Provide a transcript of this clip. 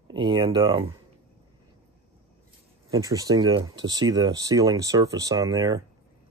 And interesting to see the sealing surface on there.